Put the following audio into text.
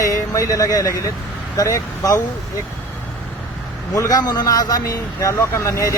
आहे, महिलेला घ्यायला गेलेत. तर एक भाऊ, एक मुलगा म्हणून आज आम्ही ह्या लोकांना न्याय.